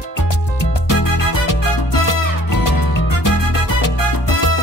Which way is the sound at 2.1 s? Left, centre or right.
Left.